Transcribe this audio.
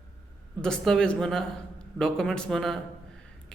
दस्तावेज म्हणा, डॉक्युमेंट्स म्हणा.